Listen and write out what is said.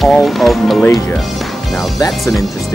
All of Malaysia. Now that's an interesting